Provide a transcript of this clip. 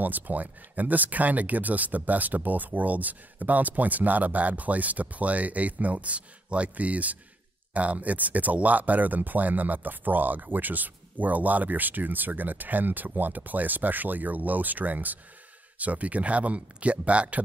Point. And this kind of gives us the best of both worlds. The balance point's not a bad place to play eighth notes like these. It's a lot better than playing them at the frog, which is where a lot of your students are going to tend to want to play, especially your low strings. So if you can have them get back to